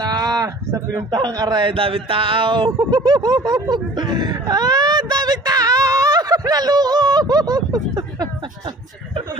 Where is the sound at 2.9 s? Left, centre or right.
Right.